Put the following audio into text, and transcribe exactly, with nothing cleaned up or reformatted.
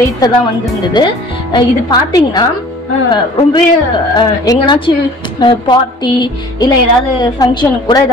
வெயிட்டில் தான் வந்திருந்தது. இது பார்த்தீங்கன்னா ரொம்பவே எங்கனாச்சும் பார்ட்டி இல்லை ஏதாவது ஃபங்க்ஷனுக்கு கூட இதை.